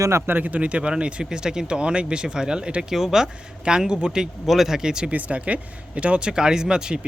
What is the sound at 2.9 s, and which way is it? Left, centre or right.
Speech, centre.